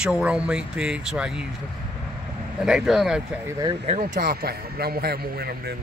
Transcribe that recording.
Short on meat pigs, so I used them. And they've done okay. They're gonna top out, but I'm gonna have more in them than